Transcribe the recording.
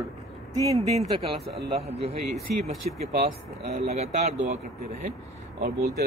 3 दिन तक अल्लाह जो है इसी मस्जिद के पास लगातार दुआ करते रहे और बोलते।